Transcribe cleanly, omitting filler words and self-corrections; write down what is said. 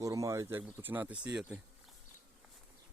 Скоро мають якби починати сіяти.